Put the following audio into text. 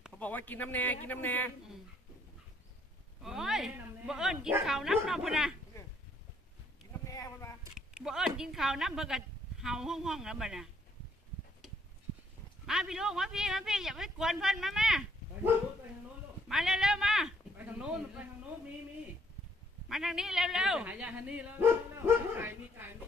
เขาบอกว่ากินน้ำแน่กินน้ำแน่ โอ้ยบ่เอิ้นกินข้าวน้ำเนาะพุ่นน่ะ กินน้ำแน่มันมา บ่เอิ้นกินข้าวน้ำเพิ่นก็เห่าห้องๆแล้วบัดน่ะมาพี่ลูกมาพี่มาพี่อย่าไปกวนเพิ่นมามา ไปทางโน้นไปทางโน้นลูก มาเร็วๆมา ไปทางโน้นไปทางโน้นมี มาทางนี้เร็ว หายาฮันนี่แล้วแล้วไก่มีไก่มี